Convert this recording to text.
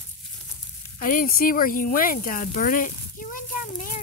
I didn't see where he went, Dad. Burn it. He went down there.